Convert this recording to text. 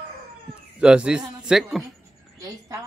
Así seco. Y ahí estaba.